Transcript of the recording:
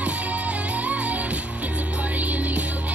It's a party in the